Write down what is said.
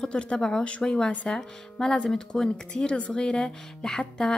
القطر تبعه شوي واسع، ما لازم تكون كتير صغيرة لحتى.